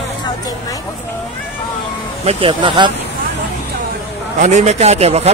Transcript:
ไม่เจ็บนะครับ ตอนนี้ไม่กล้าเจ็บหรอกครับ